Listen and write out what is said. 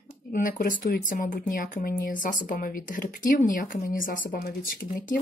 Не користуються, мабуть, ніякими ні засобами від грибків, ніякими ні засобами від шкідників.